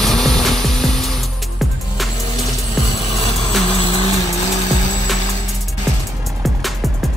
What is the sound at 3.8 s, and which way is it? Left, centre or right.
Vehicle, centre.